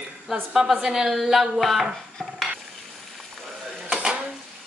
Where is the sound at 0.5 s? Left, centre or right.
Centre.